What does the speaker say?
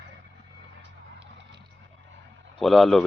పొలాల్లో.